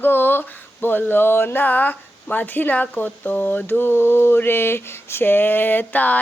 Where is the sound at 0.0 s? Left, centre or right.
Left.